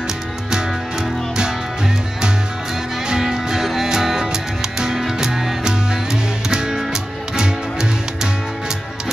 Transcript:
(no speech)